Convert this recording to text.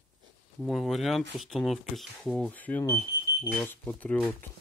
Мой вариант установки сухого фена УАЗ Патриот.